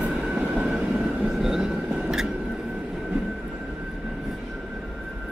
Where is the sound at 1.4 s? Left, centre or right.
Centre.